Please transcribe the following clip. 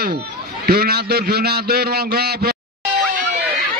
Donatur-donatur monggo.